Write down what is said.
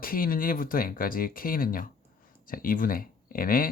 K는 1부터 n까지 k는요. 자, 2분의 n의